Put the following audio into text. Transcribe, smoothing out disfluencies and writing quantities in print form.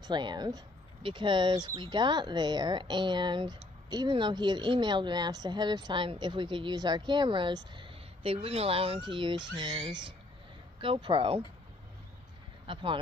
Planned, because we got there and even though he had emailed and asked ahead of time if we could use our cameras, they wouldn't allow him to use his GoPro upon.